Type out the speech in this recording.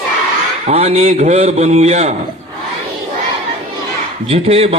आणि घर बनवूया, जिथे.